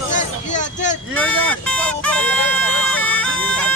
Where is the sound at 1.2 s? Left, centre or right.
Centre.